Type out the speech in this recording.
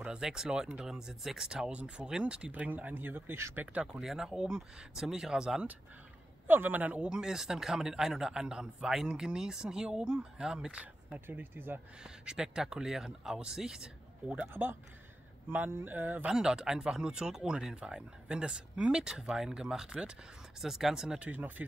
Oder 6 Leuten drin sind 6000 Forint. Die bringen einen hier wirklich spektakulär nach oben, ziemlich rasant. Ja, und wenn man dann oben ist, dann kann man den einen oder anderen Wein genießen hier oben, ja, mit natürlich dieser spektakulären Aussicht. Oder aber man wandert einfach nur zurück ohne den Wein. Wenn das mit Wein gemacht wird, ist das Ganze natürlich noch viel